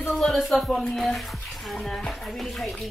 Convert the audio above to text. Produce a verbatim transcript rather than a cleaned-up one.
There's a lot of stuff on here, and uh, I really hope